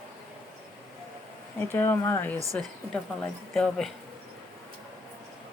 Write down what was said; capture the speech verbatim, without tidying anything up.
এটাও মারা গেছে, এটা ফালাই দিতে হবে।